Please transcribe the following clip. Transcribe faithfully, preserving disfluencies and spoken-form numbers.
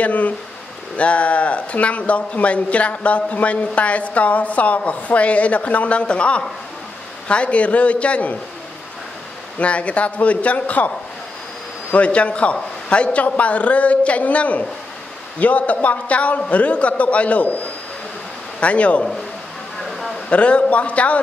នថ្នាំដុសធ្មេញ ច្រាស់ដុសធ្មេញ តែស្ករស កាហ្វេអីនៅក្នុងនឹងទាំងអស់ ហើយគេរើចេញណា គេថាធ្វើអញ្ចឹងខុស ធ្វើអញ្ចឹងខុស។ ហើយចុះបើរើចេញហ្នឹង យកទៅបោះចោល ឬក៏ទុកឲ្យលោកហើយញោម? រើបោះចោល។